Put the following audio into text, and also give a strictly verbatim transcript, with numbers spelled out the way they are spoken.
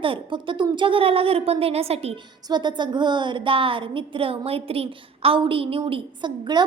तर फक्त तुमच्या घराला घरपण देण्यासाठी स्वतःचं घर, दार, मित्र, मैत्रीण, आवडी निवडी सगळं.